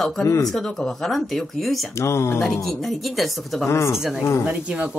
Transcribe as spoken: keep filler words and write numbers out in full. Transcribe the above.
お金持ちかどうかわからんってよく言うじゃん。うん。成金、成金ってちょっと言葉あんまり好きじゃないけど、うん成金はこ